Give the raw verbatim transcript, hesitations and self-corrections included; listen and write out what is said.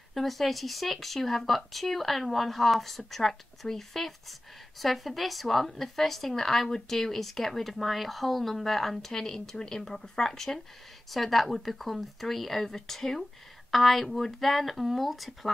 Number thirty-six, you have got two and one half subtract three fifths. So for this one, the first thing that I would do is get rid of my whole number and turn it into an improper fraction. So that would become three over two. I would then multiply.